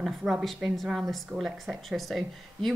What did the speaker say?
Enough rubbish bins around the school, etc. So you